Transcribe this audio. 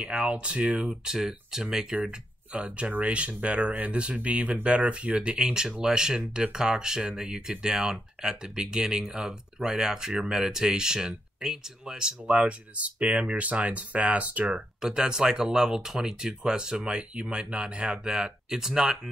Owl 2 to make your generation better, and this would be even better if you had the Ancient Leshen decoction that you could down at the beginning of right after your meditation. Ancient Leshen allows you to spam your signs faster, but that's like a level 22 quest, so you might not have that. It's not